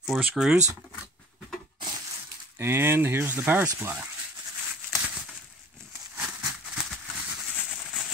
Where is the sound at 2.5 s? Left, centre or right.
Right.